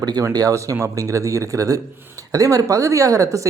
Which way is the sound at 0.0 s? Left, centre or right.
Right.